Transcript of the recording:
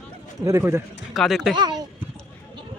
इधर देखो, इधर कहाँ देखते।